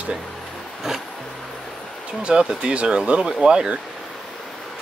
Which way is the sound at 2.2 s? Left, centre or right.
Right.